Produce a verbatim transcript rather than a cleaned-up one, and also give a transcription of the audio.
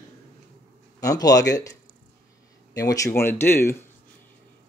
Unplug it, and what you're gonna do